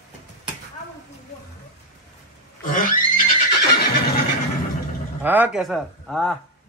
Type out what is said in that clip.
હા કેસર, હા.